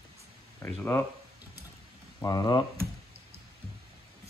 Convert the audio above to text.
Raise it up, line it up.